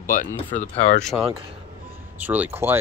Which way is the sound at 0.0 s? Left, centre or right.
Left.